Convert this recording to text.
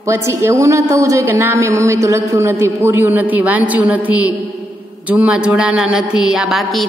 પછી એવું ન થવું જોઈએ કે ના, મેં મમ્મી તો લખ્યું નથી, પૂર્યું નથી, વાંચ્યું નથી, ઝૂમમાં જોડાના નથી, આ બાકી.